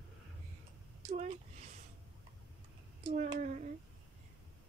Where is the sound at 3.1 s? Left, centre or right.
Right.